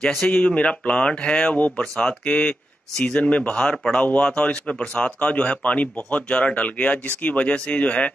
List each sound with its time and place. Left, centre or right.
0.3 s speech: centre
3.7 s speech: centre
4.0 s speech: centre